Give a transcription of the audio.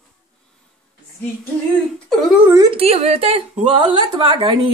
Es gibt Leute, die würden alle die Wagen.